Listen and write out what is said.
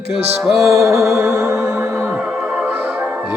che sfon.